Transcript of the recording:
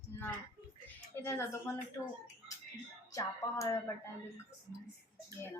না, এটা যতক্ষণ একটু চাপা হয় ব্যাপারটা, ইয়ে না।